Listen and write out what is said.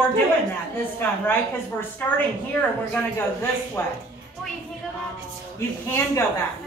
We're doing that this time, right? Because we're starting here and we're going to go this way. Oh, you can go back? You can go back.